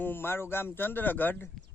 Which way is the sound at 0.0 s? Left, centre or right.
Left.